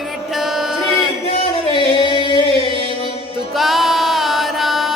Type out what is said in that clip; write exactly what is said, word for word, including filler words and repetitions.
Vitthal Shri Dnyandev Tukaram.